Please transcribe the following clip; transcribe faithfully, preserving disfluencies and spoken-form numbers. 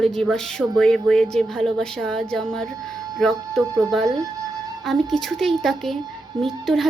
জীবাশ্ম বয়ে বয়ে যে ভালোবাসা আজ আমার রক্ত প্রবাল, আমি কিছুতেই তাকে মৃত্যুর।